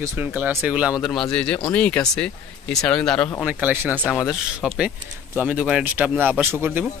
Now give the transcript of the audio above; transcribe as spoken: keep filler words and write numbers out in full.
Huge পরিমাণ colour আছে। এগুলো আমাদের মাঝে যে অনেক আছে, এছাড়াও কিন্তু আরও অনেক কালেকশন আছে আমাদের শপে। তো আমি দোকানের অ্যাড্রেসটা আপনাদের আবার শো করে দেবো।